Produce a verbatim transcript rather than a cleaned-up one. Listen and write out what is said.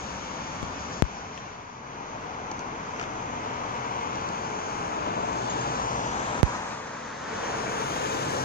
(no speech)